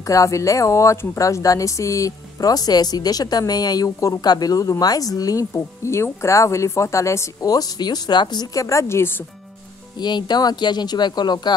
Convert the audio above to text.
O cravo, ele é ótimo para ajudar nesse processo e deixa também aí o couro cabeludo mais limpo. E o cravo, ele fortalece os fios fracos e quebradiços. E então aqui a gente vai colocar